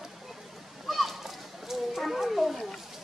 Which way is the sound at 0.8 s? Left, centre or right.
Centre.